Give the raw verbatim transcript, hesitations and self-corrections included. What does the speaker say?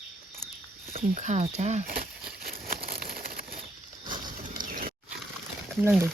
ผึ้งขาวจ้า กำลังได้